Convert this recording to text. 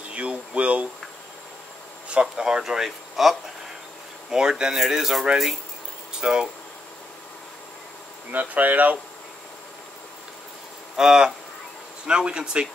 You will fuck the hard drive up more than it is already. So do not try it out. So now we can take